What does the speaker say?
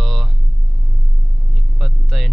28.